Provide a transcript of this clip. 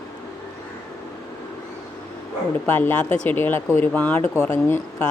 ഇവിടെ ഇപ്പം അല്ലാത്ത ചെടികളൊക്കെ ഒരുപാട് കുറഞ്ഞ്.